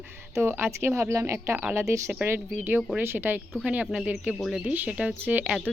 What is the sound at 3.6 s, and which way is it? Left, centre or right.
Speech, right.